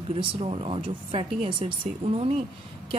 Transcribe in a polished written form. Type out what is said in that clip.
glycerol और जो fatty acids थे उन्होंने क्या